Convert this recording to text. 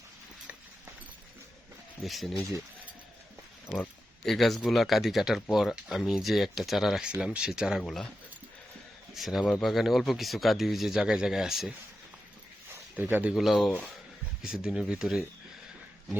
দেখছেন, এই যে আমার এই গাছগুলা কাদি কাটার পর আমি যে একটা চারা রাখছিলাম সেই চারাগুলা দেখছেন, আমার বাগানে অল্প কিছু কাদি ওই যে জায়গায় জায়গায় আছে, তো এই কাদিগুলাও কিছুদিনের ভিতরে।